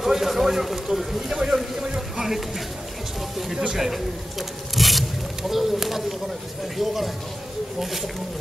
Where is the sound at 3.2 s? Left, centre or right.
Centre.